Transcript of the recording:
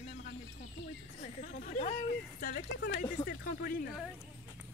Même ramené le trampoline et tout, on a fait le trampoline. Ah oui, c'est avec lui qu'on a testé le trampoline. Ouais.